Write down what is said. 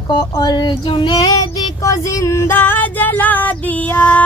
को और जुनैद को जिंदा जला दिया।